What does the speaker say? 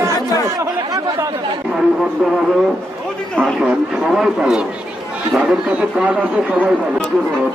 সারিবদ্ধভাবে আসেন, সবাই পাবে। যাদের কাছে কার্ড আছে সবাই পাবে।